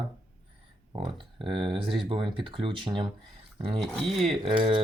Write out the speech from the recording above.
От, з різьбовим підключенням. І